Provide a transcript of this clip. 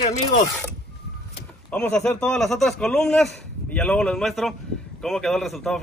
Amigos, vamos a hacer todas las otras columnas y ya luego les muestro cómo quedó el resultado.